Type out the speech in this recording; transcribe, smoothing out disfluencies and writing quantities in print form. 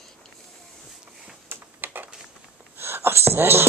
Obsession.